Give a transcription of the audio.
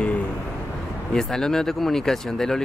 Y están los medios de comunicación del